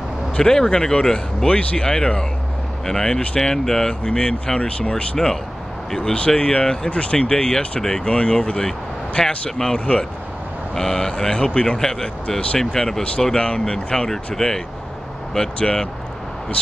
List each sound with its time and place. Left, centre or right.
0.4 s speech: centre
1.5 s speech: left
1.9 s speech: centre
5.1 s speech: centre
6.1 s speech: left
10.7 s speech: centre
11.3 s speech: left
11.8 s speech: centre
12.5 s speech: centre
13.4 s speech: left
15.6 s speech: centre